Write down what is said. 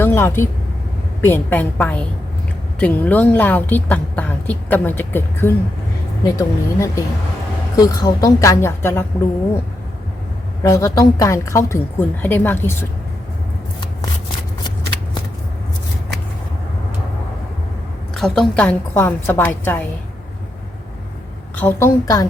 รื่องราวที่ เปลี่ยนแปลงไป ถึงเรื่องราวที่ต่างๆ ที่กำลังจะเกิดขึ้น ในตรงนี้นั่นเอง คือเขาต้องการอยากจะรับรู้ เราก็ต้องการเข้าถึงคุณให้ได้มากที่สุด เขาต้องการความสบายใจ เขาต้องการ